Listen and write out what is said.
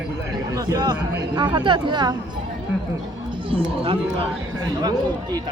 เอาคัตเตอร์ถือเอา